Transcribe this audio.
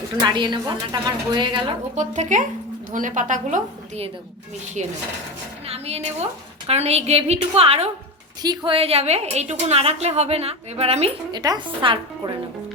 একটু নাড়িয়ে নেবো। রান্নাটা আমার হয়ে গেল। ওপর থেকে ধনে পাতাগুলো দিয়ে দেবো, মিশিয়ে নেবো, নামিয়ে নেব, কারণ এই গ্রেভিটুকু আরও ঠিক হয়ে যাবে, এইটুকু না রাখলে হবে না। এবার আমি এটা সার্ভ করে নেব।